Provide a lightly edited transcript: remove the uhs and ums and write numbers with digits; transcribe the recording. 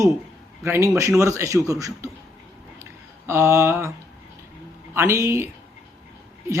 Grinding मशीनवरच achieve करू शकतो. आणि.